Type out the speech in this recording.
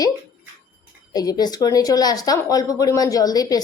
এই যে পেস্ট করে নিয়ে চলে আসলাম। অল্প পরিমাণ জল দিয়ে পেস্ট।